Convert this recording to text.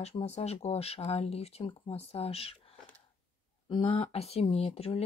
Массаж гуаша, лифтинг, массаж на асимметрию.